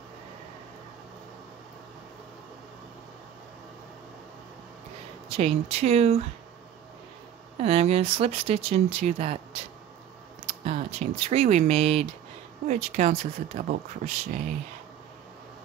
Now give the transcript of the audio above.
Chain 2, and then I'm going to slip stitch into that chain 3 we made, which counts as a double crochet.